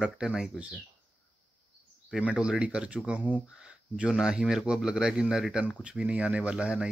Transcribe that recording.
Product है ना ही कुछ है। पेमेंट ऑलरेडी कर चुका हूँ, जो ना ही मेरे को अब लग रहा है कि ना रिटर्न कुछ भी नहीं आने वाला है, ना।